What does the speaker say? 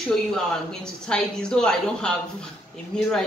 Show you how I'm going to tie this, though I don't have a mirror.